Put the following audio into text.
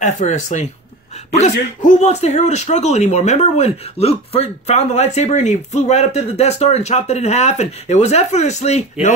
Effortlessly. Because who wants the hero to struggle anymore? Remember when Luke found the lightsaber and he flew right up to the Death Star and chopped it in half, and it was effortlessly. Yeah.